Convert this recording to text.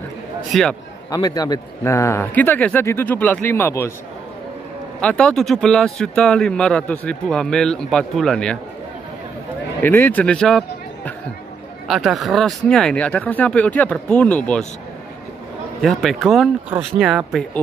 Siap. Amit, amit. Nah, kita geser di 17.5 bos. Atau 17.500.000 hamil 4 bulan ya. Ini jenisnya ada crossnya ini, ada crossnya PO, dia berpunuk bos. Ya, pegon crossnya PO.